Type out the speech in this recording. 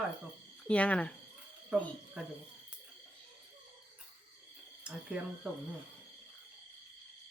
อิหยังอะนะ ต้มกระดูก เอาเคี่ยมต้มเนี่ย